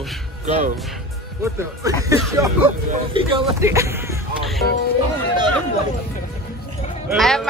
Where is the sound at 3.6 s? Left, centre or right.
Centre.